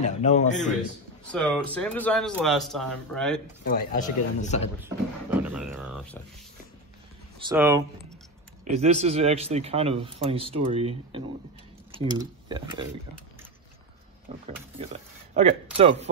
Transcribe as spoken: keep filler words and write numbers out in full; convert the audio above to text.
No, no one wants to see me. Anyways, so same design as last time, right? Oh, wait, I should get on the side. Oh, never mind, never mind, never mind. So, this is actually kind of a funny story. And can you, yeah, there we go. Okay, get that. Okay, so.